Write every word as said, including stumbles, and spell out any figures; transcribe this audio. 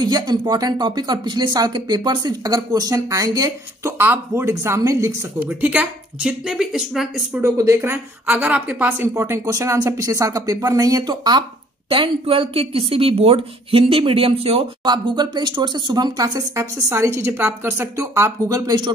यह important topic और पिछले साल के पेपर से अगर क्वेश्चन आएंगे तो आप बोर्ड एग्जाम में लिख सकोगे, ठीक है। जितने भी स्टूडेंट इस वीडियो को देख रहे हैं, अगर आपके पास important question answer पिछले साल का पेपर नहीं है तो आप टेन ट्वेल्व के किसी भी बोर्ड हिंदी मीडियम से हो तो आप Google play store से शुभम क्लासेस ऐप से सारी चीजें प्राप्त कर सकते हो। आप Google play store.